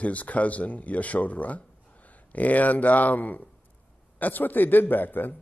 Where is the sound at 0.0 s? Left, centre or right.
Left.